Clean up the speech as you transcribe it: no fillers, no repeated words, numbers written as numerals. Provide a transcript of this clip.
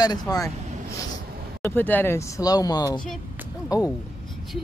Satisfying. Put that in slow-mo. Oh.